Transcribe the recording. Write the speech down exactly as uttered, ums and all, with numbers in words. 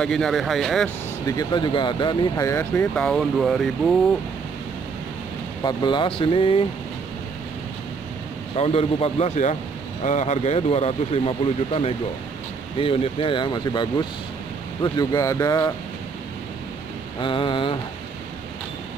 Lagi nyari Hiace, di kita juga ada nih Hiace nih tahun dua ribu empat belas, ini tahun dua ribu empat belas ya, eh, harganya dua ratus lima puluh juta nego. Ini unitnya ya masih bagus. Terus juga ada eh,